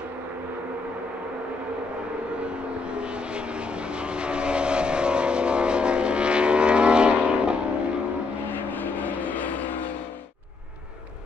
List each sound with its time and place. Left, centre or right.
2.3 s vehicle: right
8.5 s vehicle: left